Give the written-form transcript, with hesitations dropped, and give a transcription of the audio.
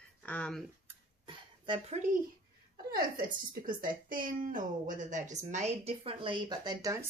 They're pretty, I don't know if it's just because they're thin or whether they're just made differently, but they don't